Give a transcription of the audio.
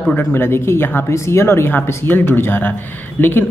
Product मिला। देखिए यहाँ पे Cl और यहाँ पे Cl जुड़ जा रहा है, लेकिन।